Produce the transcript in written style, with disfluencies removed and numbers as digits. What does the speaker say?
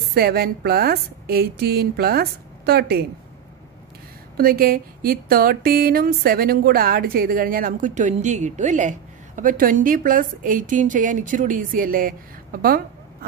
7 plus 18 plus 13. അപ്പോൾ നോക്കിയേ, ഈ 13ഉം 7ഉം കൂടെ ആഡ് ചെയ്ത് കഴിഞ്ഞാൽ നമുക്ക് 20 കിട്ടും അല്ലേ? അപ്പോൾ 20 പ്ലസ് 18 ചെയ്യാൻ ഇച്ചിരി കൂടി ഈസി അല്ലേ? അപ്പം